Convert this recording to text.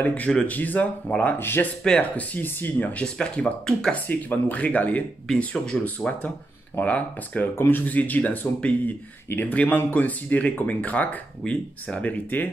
Fallait que je le dise, voilà. J'espère que s'il signe, j'espère qu'il va tout casser, qu'il va nous régaler. Bien sûr que je le souhaite. Voilà, parce que comme je vous ai dit, dans son pays, il est vraiment considéré comme un crack. Oui, c'est la vérité.